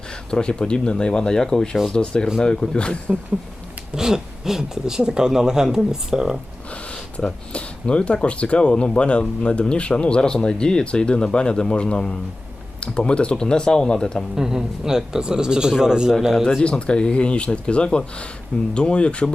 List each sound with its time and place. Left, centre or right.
0.3 s speech: centre
3.9 s speech: centre
6.9 s speech: centre
14.3 s speech: centre
16.4 s speech: centre